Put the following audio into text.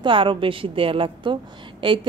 আরও বেশি দেয়া লাগতো। এই।